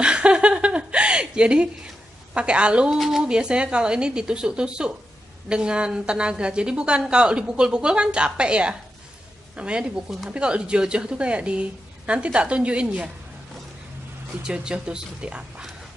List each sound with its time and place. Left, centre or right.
0.0 s chuckle: centre
2.3 s a woman's voice: centre
14.4 s a woman's voice: centre